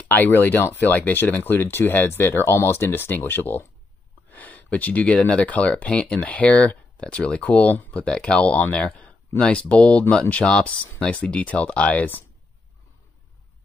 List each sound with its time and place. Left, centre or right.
0.1 s speech: left
8.0 s speech: centre